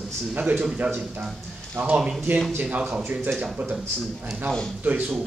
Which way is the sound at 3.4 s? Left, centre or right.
Right.